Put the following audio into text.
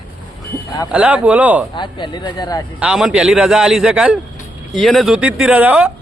અલા બોલો. આજ પહેલી રજા રાખી. આ મને પહેલી રજા આલી છે કાલ, ઈને જોતી જ તી રજા હો.